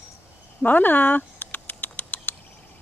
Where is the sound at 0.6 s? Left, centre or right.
Left.